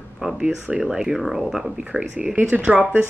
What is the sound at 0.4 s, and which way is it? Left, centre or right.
Speech, centre.